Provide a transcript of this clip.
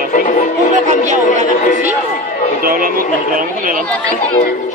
Pues no ha cambiado nada Josito. Nosotros hablamos con él antes.